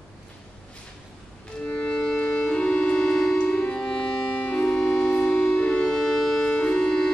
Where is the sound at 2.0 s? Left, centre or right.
Centre.